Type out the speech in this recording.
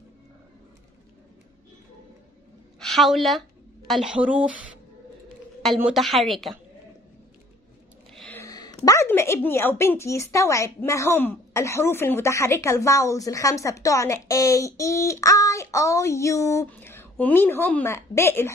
حول الحروف المتحركة. بعد ما ابني أو بنتي يستوعب ما هم الحروف المتحركة، ال vowels الخمسة بتوعنا A E I O U، ومين هم باقي.